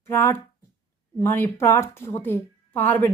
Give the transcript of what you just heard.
প্রার্থী হতে পারবেন।